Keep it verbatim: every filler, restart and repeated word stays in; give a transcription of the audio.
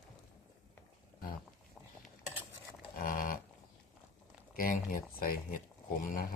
ครับ อ่า แกงเห็ดใส่เห็ดขมนะครับ